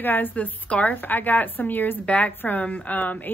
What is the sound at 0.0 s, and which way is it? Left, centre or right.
A woman's voice, centre.